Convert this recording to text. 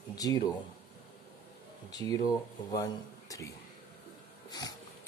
0 0 1 3.